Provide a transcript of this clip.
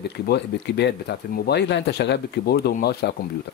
بال keypad بتاعت الموبايل، لا انت شغال بال keyboard والماوس بتاع الكمبيوتر.